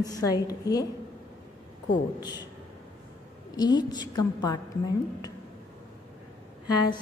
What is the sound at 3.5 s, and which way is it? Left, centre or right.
A woman's voice, centre.